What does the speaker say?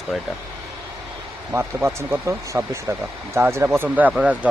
এটা মাত্র পাচ্ছেন কত? 2600 টাকা। যার যেটা পছন্দ হয় আপনারা।